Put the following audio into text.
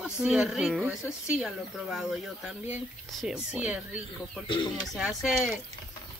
Sí es rico, eso sí ya lo he probado yo también. Sí, sí es rico, porque como se hace.